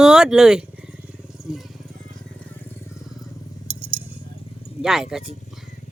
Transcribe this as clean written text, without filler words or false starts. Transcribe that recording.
ดเลย ยายก็สิ